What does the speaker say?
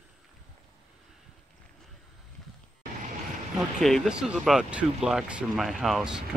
Okay, this is about 2 blocks from my house.